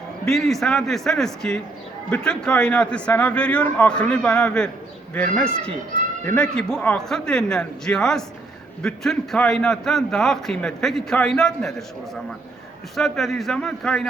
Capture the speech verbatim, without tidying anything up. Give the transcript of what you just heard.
Bir insana deseniz ki bütün kainatı sana veriyorum, aklını bana ver. Vermez ki. Demek ki bu akıl denilen cihaz bütün kainattan daha kıymetli. Peki kainat nedir o zaman? Üstad Bediüzzaman kainat.